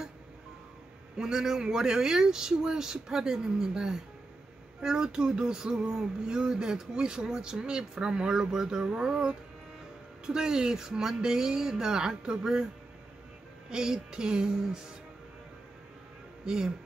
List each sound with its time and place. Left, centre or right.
1.1 s speech: centre
13.7 s speech: centre
16.4 s speech: centre